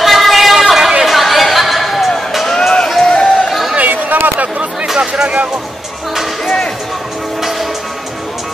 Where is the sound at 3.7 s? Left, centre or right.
Right.